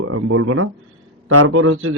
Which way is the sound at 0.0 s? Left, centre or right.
Right.